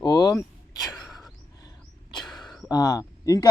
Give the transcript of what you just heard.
ఓం. ఇంకా.